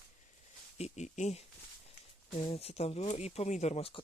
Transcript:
Co tam było? I pomidor maskotka.